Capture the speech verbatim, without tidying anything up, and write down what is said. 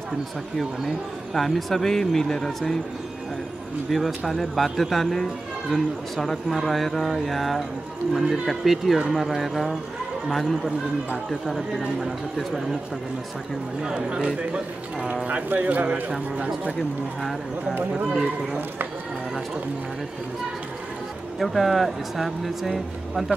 दिन सकियो भने र हामी सबै मिलेर चाहिँ व्यवस्थाले बाध्यताले जुन सडकमा रहेर या मन्दिरका पेटीहरूमा रहेर माग्नुपर्ने जुन बाध्यता र विडम्बना छ त्यसबाट मुक्त गर्न सक्यौँ भने हामीले मलाई लाग्छ हाम्रो राष्ट्रकै मुहार एउटा बदलिएको र राष्ट्रको मुहारै फेर्न सक्छौँ जस्तो लाग्छ। एउटा हिसाबले चाहिँ अन्त।